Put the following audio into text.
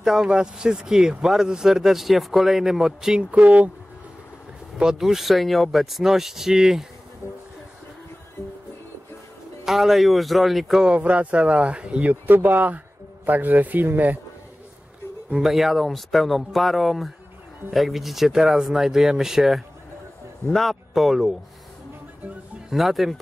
Witam Was wszystkich bardzo serdecznie w kolejnym odcinku. Po dłuższej nieobecności, ale już Rolnikowo wraca na YouTube'a, także filmy jadą z pełną parą. Jak widzicie, teraz znajdujemy się na polu. Na tym